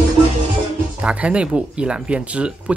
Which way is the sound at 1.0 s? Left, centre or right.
Right.